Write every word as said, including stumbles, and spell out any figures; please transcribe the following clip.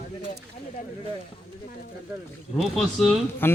Rufus.